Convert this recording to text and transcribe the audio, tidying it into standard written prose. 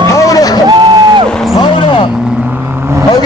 Hold up. Hold up.